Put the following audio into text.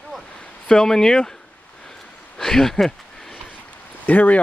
Filming you. Here we